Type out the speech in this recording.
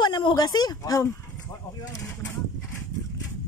Na mo hugasi.